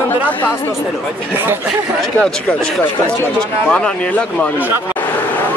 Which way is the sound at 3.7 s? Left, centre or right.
Centre.